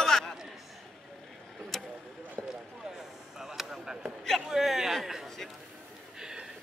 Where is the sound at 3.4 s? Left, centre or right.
Centre.